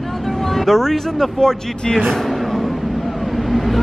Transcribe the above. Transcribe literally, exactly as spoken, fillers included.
The reason the Ford G T is...